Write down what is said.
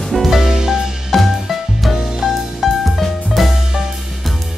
(no speech)